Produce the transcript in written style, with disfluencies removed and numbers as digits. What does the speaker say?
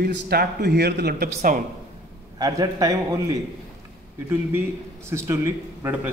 You will start to hear the lubb-dub sound. At that time only, it will be systolic blood pressure.